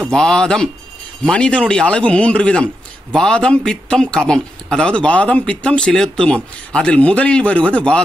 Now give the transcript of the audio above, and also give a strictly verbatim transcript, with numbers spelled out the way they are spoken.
வாதம். மனிதனுடைய அளவு மூன்று விதம்: வாதம், பித்தம், கபம். அதாவது வாதம், பித்தம், சிலேத்துமம். அதில் முதலில் வருவது வாதம்.